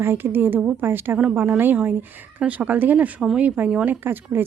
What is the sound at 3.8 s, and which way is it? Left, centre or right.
Speech, right.